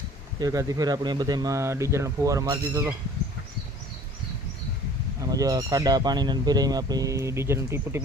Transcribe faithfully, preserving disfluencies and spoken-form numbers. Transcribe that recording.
એકાદી ફેર આપણે બધામાં ડીઝલનો ફુવારો મારી દીધો હતો. આમાં જો ખાડા પાણીના ભરાઈમાં આપણી ડીઝલનું ટીપું ટીપું.